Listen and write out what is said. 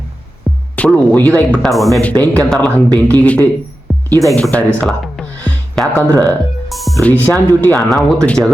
Full ಇದಾಗಿ ಬಿಟ್ಟಾರ. ಒಮ್ಮೆ ಬೆಂಕಿ ಅಂತಾರಲ್ಲ, ಹಂಗೆ ಬೆಂಕಿ ಗೀತೆ ಇದಾಗಿ ಬಿಟ್ಟಾರ ಈ ಸಲ. ಯಾಕಂದ್ರೆ ರಿಶಾನ್ ಜೊತೆ ಅನಾಹುತ ಜಗಳ.